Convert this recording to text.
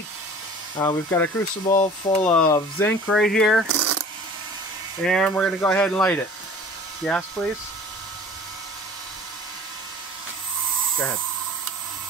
We've got a crucible full of zinc right here, and we're going to go ahead and light it. Gas, please. Go ahead.